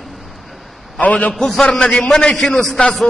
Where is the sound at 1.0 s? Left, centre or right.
Left.